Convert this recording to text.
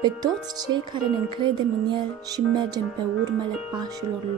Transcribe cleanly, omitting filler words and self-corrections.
Pe toți cei care ne încredem în El și mergem pe urmele pașilor Lui.